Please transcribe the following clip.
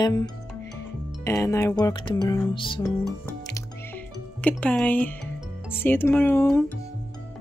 And I work tomorrow, so goodbye. See you tomorrow.